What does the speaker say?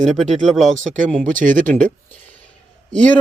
ഇതിനെ പറ്റിയിട്ടുള്ള വ്ളോഗ്സൊക്കെ മുമ്പ് ചെയ്തിട്ടുണ്ട്. ഈ ഒരു